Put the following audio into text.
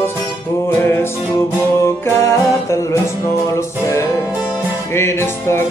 O es tu boca, tal vez no lo sé. En esta